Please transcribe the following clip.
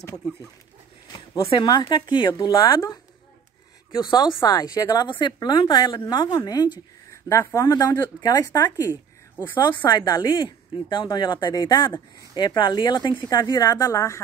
Um pouquinho, filho. Você marca aqui, ó, do lado que o sol sai. Chega lá, você planta ela novamente da forma da onde que ela está aqui. O sol sai dali, então de onde ela está deitada, é para ali, ela tem que ficar virada lá.